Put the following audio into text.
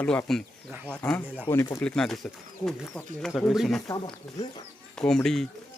आलो आपण. हा, कोणी पब्लिक नाही दिसत. सगळे सुना. कोंबडी.